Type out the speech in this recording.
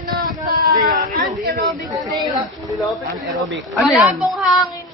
Sa anaerobic state. Anaerobic. Wala Ano yan? pong hangin.